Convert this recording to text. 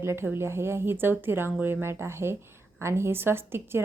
ठेवली आहे. ही चौथी रांगोळी मॅट आहे आणि ही स्वस्तिकची.